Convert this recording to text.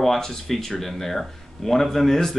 Watches featured in there. One of them is the